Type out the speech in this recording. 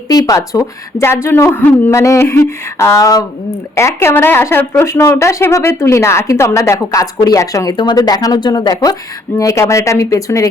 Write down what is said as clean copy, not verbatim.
দেখতেই পাচ্ছ, যার জন্য মানে এক ক্যামেরায় আসার প্রশ্নটা সেভাবে তুলি না, কিন্তু আমরা দেখো কাজ করি একসঙ্গে। তোমাদের দেখানোর জন্য দেখো ক্যামেরাটা আমি পেছনে।